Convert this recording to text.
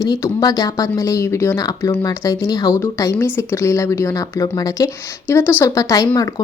ತುಂಬ ಗ್ಯಾಪ್ ಆದಮೇಲೆ ಈ ವಿಡಿಯೋನ ಅಪ್ಲೋಡ್ ಮಾಡ್ತಾ ಇದ್ದೀನಿ. ಹೌದು, ಟೈಮೇ ಸಿಕ್ಕಿರಲಿಲ್ಲ ವಿಡಿಯೋನ ಅಪ್ಲೋಡ್ ಮಾಡೋಕ್ಕೆ. ಇವತ್ತು ಸ್ವಲ್ಪ ಟೈಮ್ ಮಾಡ್ಕೊಂಡು.